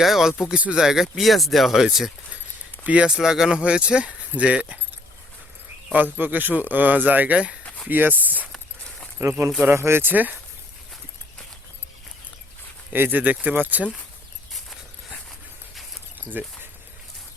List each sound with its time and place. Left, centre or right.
0.0 s speech: centre
2.8 s speech: right
3.1 s speech: centre
5.9 s speech: right
9.2 s speech: right
9.7 s speech: right
10.1 s speech: right
12.9 s speech: right
16.4 s speech: right